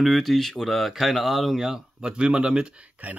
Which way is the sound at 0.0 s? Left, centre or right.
Centre.